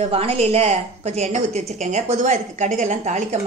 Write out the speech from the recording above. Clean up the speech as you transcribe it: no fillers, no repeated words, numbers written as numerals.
வானொலியில் கொஞ்சம் எண்ணெய் ஊற்றி வச்சுருக்கேங்க. பொதுவாக இதுக்கு கடுகெல்லாம் தாளிக்க.